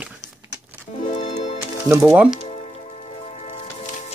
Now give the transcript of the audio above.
Number 1.